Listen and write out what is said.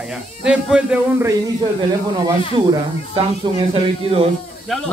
Después de un reinicio del teléfono basura, Samsung S22.